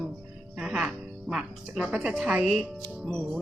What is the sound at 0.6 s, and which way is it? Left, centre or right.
Speech, centre.